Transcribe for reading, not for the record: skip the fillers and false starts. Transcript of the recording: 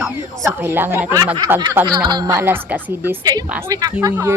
So kailangan natin magpagpag ng malas kasi this past few years.